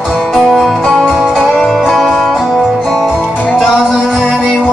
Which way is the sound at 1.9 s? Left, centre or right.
Centre.